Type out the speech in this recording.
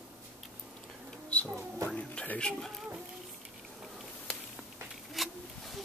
So orientation.